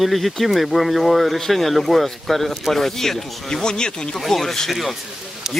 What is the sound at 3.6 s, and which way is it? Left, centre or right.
Speech, left.